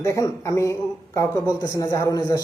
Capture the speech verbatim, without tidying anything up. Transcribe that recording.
দেখেন, আমি কাউকে বলতেছি না যে হারুন।